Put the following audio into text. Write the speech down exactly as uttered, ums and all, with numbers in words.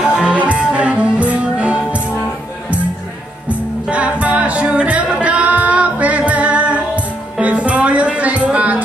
If I should ever die, baby, before you think my